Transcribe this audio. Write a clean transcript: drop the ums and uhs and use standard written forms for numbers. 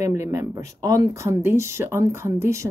Family members unconditional.